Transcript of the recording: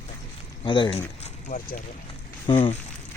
అదేలేండి. మర్చారు.